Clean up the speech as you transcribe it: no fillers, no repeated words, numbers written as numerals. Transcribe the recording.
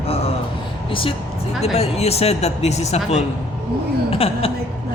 Oo. Is it, di ba you said that this is a full Nanay.